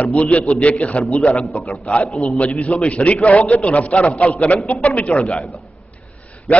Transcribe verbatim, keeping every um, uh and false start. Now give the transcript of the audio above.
खरबूजे को देख के खरबूजा रंग पकड़ता है, तुम उन मजलिसों में शरीक रहोगे तो रफ्ता रफ्ता उसका रंग तुम पर भी चढ़ जाएगा। या।